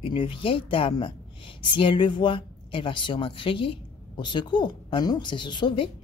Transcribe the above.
Une vieille dame. Si elle le voit, elle va sûrement crier. Au secours, un ours et se sauver.